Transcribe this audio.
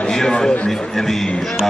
Georg mit Ebby.